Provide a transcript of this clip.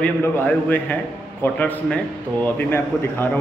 अभी हम लोग आए हुए हैं क्वार्टर्स में, तो अभी मैं आपको दिखा रहा हूँ।